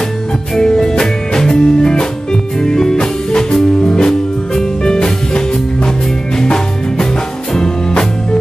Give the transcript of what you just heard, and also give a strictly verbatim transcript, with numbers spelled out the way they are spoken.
(no speech)